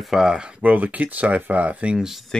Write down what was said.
Far. Well, the kit so far, things